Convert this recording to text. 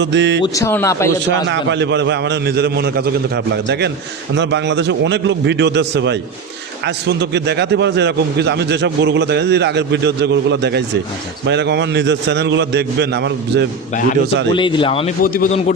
যদি উৎসাহ না পাইলে তো আসবে না। উৎসাহ না পাইলে পরে ভাই আমার নিজের মনের কাছেও কিন্তু খারাপ লাগে। দেখেন আপনার বাংলাদেশে অনেক লোক ভিডিও দিচ্ছে ভাই, আজ পর্যন্ত কি দেখাতে পারছে এরকম কিছু? আমি যেসব গরুগুলো দেখাইছি, এর আগের ভিডিও যে গরুগুলো দেখাইছে বা এরকম আমার নিজের চ্যানেলগুলো দেখবেন, আমার যে ভিডিও ভাই, আমি তো বলেই দিলাম, আমি প্রতিবেদন।